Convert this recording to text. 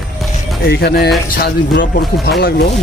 এইখানে সারাদিন ঘোরার পর খুব ভালো লাগলো।